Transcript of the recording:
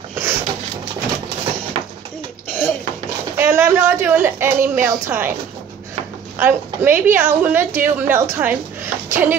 And I'm not doing any mail time. Maybe I'm gonna do mail time. Can you